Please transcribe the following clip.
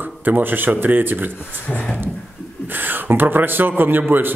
Ты можешь еще третий. Он про проселку мне больше.